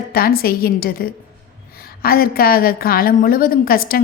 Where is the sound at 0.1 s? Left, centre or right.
Left.